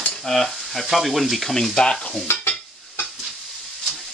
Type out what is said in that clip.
I probably wouldn't be coming back home.